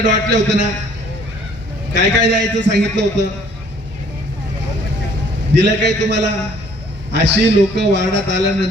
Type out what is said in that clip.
वाटले होते ना? काय काय द्यायचं सांगितलं होतं, दिलं काय तुम्हाला? अशी लोक वार्डात आल्यानंतर.